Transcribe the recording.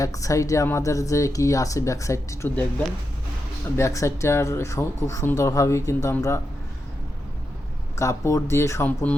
Back সাইডে আমাদের যে কি আছে ব্যাক সাইডটা একটু দেখবেন। ব্যাক সাইডটার খুব সুন্দরভাবেই কিন্তু আমরা কাপড় দিয়ে সম্পূর্ণ।